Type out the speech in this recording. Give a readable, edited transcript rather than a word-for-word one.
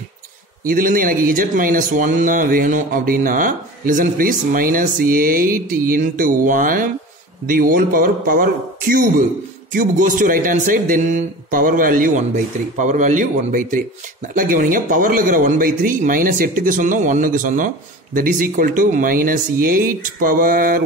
இதுலேருந்து எனக்கு Z minus one தான் வேணும் அப்படின்னா, listen please, minus 8 into 1 the whole power cube, cube goes to right hand side, then power value 1 by 3, power value 1 by 3. நல்லா கவனிங்க, பவரில் இருக்கிற 1 by 3 minus 8க்கு சொந்தம், 1க்கு சொந்தம். That is equal to minus 8 power.